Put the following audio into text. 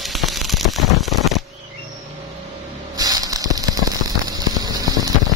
(no speech)